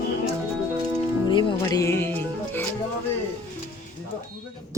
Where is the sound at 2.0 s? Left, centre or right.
Centre.